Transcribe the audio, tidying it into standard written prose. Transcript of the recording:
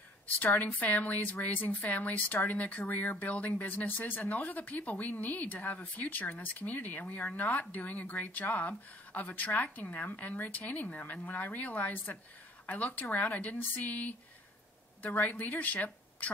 Starting families, raising families, starting their career, building businesses, and those are the people we need to have a future in this community, and we are not doing a great job of attracting them and retaining them. And when I realized that I looked around, I didn't see the right leadership.